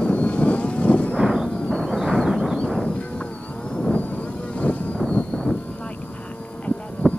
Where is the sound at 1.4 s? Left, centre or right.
Left.